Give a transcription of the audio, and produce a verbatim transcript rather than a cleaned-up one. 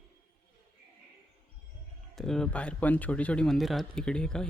तर बाहेर पण छोटी छोटी मंदिरं आहेत इकडे का.